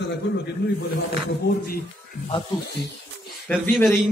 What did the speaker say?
Da quello che noi volevamo proporvi a tutti per vivere in